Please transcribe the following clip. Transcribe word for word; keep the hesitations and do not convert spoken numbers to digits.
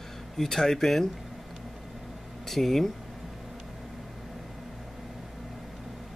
You type in team.